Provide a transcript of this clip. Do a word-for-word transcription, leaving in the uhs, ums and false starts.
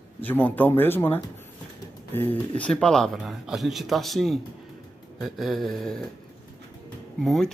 De montão mesmo, né? E, e sem palavras, né? A gente tá assim, é, é, muito.